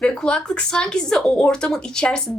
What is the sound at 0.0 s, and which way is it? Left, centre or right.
A woman's voice, centre.